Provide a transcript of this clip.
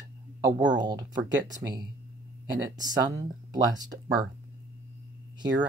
A world forgets me in its sun-blessed mirth. Here.